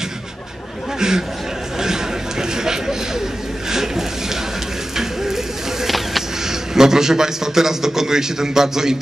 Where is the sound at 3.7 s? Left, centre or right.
Centre.